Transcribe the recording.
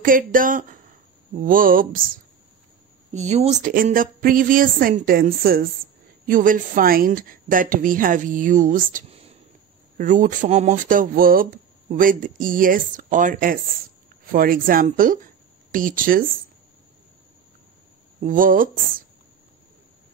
Look at the verbs used in the previous sentences. You will find that we have used root form of the verb with es or s. For example, teaches, works.